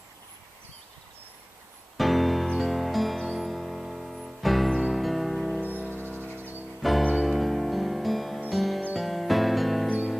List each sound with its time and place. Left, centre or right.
2.0 s music: centre
5.9 s music: right
6.8 s music: centre